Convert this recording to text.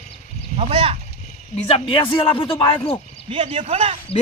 હા ભયા. બીજા બે છે એલા તો બાઇક નો. બે દેખો ને.